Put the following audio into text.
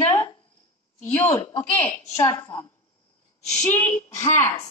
You'll. Okay, short form. She has.